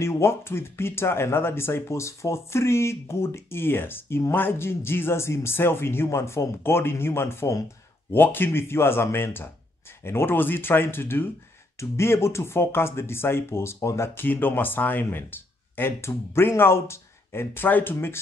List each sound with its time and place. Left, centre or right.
0.0 s speech: left